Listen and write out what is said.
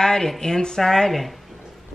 And inside and.